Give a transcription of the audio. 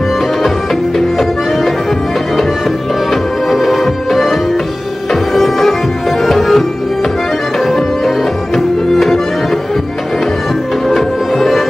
(no speech)